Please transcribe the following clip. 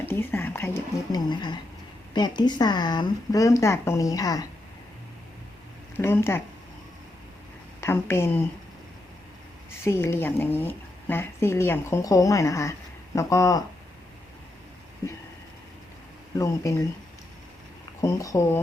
ที่3ขยับนิดหนึ่งนะคะ แบบที่3เริ่มจากตรงนี้ค่ะ เริ่มจาก ทำเป็น สี่เหลี่ยมอย่างนี้นะ สี่เหลี่ยมโค้งๆหน่อยนะคะ แล้วก็ ลงเป็น โค้ง